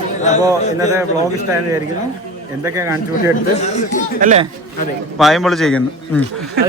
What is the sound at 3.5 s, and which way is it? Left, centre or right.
Speech, left.